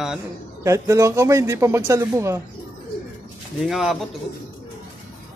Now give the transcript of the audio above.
Ano. Kahit dalawang kamay, hindi pa magsalubong ah. Hindi nga maabot. Oh.